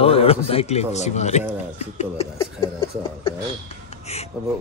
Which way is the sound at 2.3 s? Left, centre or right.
Centre.